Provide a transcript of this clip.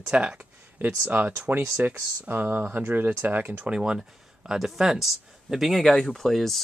Attack. It's 2600 attack and 21 defense. Now, being a guy who plays